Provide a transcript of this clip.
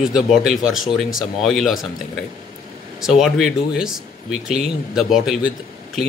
Use the bottle for storing some oil or something, right? So what we do is we clean the bottle with clean.